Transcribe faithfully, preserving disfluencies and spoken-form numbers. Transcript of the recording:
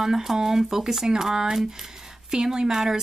On the home, focusing on family matters.